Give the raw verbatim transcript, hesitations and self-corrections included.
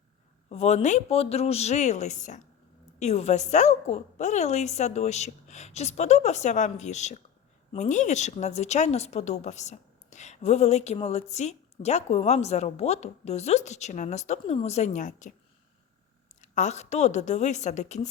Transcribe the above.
Вони подружилися. І в веселку перелився дощик. Чи сподобався вам віршик? Мені віршик надзвичайно сподобався. Ви великі молодці, дякую вам за роботу. До зустрічі на наступному занятті. А хто додивився до кінця?